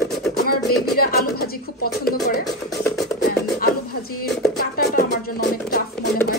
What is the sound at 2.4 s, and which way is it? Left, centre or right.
Music, centre.